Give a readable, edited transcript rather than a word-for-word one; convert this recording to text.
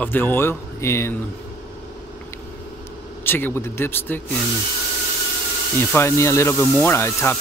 Of the oil and check it with the dipstick, and if I need a little bit more, I top